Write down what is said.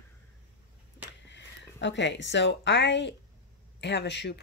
Okay, so I have a shoe